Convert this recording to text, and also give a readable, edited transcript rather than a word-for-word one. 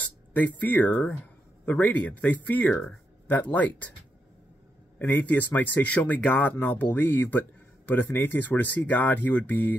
They fear the radiant. They fear that light. An atheist might say, show me God and I'll believe, but if an atheist were to see God, he would be